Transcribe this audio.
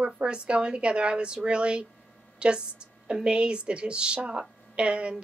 Were first going together, I was really just amazed at his shop. And